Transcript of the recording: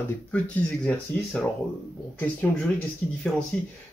Des petits exercices. Alors, bon, question de jury, qu'est-ce qui différencie?